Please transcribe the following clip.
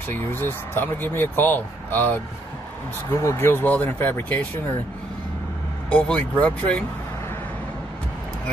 Uses, tell them to give me a call. Just Google Gills Welding and Fabrication or Overly Grub Train.